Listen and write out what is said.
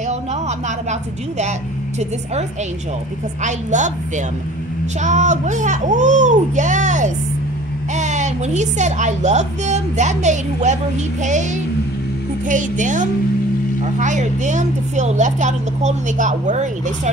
Hell no, I'm not about to do that to this earth angel because I love them. Child, what happened? Oh, yes. And when he said, I love them, that made whoever he paid, who paid them or hired them, to feel left out in the cold, and they got worried. They started